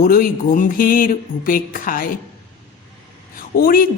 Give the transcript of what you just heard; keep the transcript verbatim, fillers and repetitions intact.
ওরই গম্ভীর উপেক্ষায়, ওরই।